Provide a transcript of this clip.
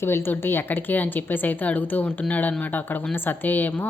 వెళ్తుంటే ఎక్కడికి అని చెప్పేసి అయితే అడుగుతూ ఉంటున్నాడు అనమాట. అక్కడ ఉన్న సత్య ఏమో.